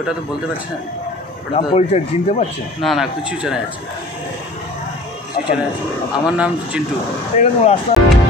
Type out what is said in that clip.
ওটা তো বলতে পারছি না। নাম পরিচয় চিনতে পারছেন? না না, কিছু চেনা যাচ্ছে না, কিছু চেনা যাচ্ছে না। আমার নাম চিন্টু। এরকম রাস্তা।